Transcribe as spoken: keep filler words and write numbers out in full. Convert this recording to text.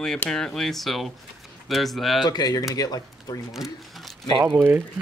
Apparently, so there's that. It's okay, you're gonna get like three more. Maybe. Probably.